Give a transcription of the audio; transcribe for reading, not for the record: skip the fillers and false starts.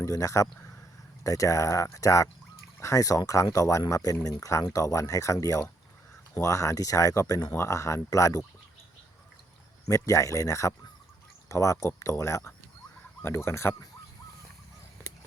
อยู่นะครับ แต่จะจาก ให้2ครั้งต่อวันมาเป็น1ครั้งต่อวันให้ครั้งเดียว หัวอาหารที่ใช้ก็เป็นหัวอาหารปลาดุก เม็ดใหญ่เลยนะครับ เพราะว่ากบโตแล้ว มาดูกันครับ